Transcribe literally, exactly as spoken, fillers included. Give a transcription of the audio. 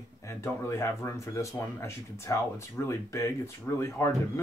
And don't really have room for this one. As you can tell, it's really big. It's really hard to move.